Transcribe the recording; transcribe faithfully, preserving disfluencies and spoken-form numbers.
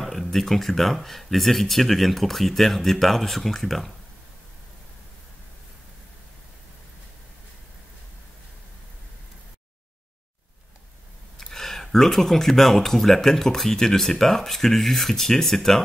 Des concubins, les héritiers deviennent propriétaires des parts de ce concubin. L'autre concubin retrouve la pleine propriété de ses parts puisque l'usufruitier s'éteint.